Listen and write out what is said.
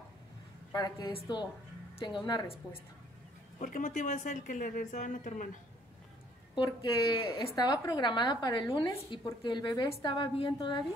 Para que esto tenga una respuesta. ¿Por qué motivo es el que le regresaban a tu hermana? Porque estaba programada para el lunes y porque el bebé estaba bien todavía.